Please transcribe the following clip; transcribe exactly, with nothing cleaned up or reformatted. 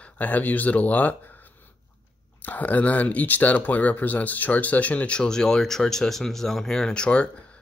I have used it a lot. And then each data point represents a charge session. It shows you all your charge sessions down here in a chart.